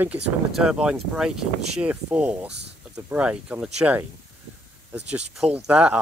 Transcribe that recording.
Think it's when the turbine's braking, the sheer force of the brake on the chain has just pulled that.